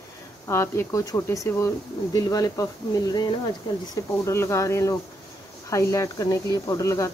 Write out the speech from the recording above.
आप एक और छोटे से वो दिल वाले पफ मिल रहे हैं ना आजकल, जिससे पाउडर लगा रहे हैं लोग, हाईलाइट करने के लिए पाउडर लगाते।